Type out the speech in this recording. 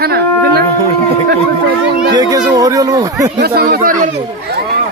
କିଏ କିଏ ସବୁ ହରିବୋଲ।